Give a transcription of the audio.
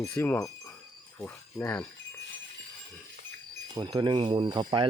สีม่วง โอ้ นั่น คนตัวหนึ่งหมุนเข้าไป